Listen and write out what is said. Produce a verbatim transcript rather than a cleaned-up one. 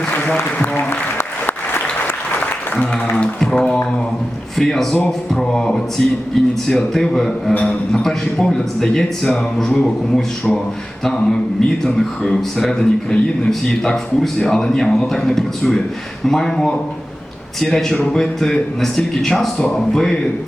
Сказати про, е, про Free Azov, про ці ініціативи. Е, На перший погляд здається, можливо, комусь, що та, ми мітинг всередині країни, всі і так в курсі, але ні, воно так не працює. Ми маємо ці речі робити настільки часто, аби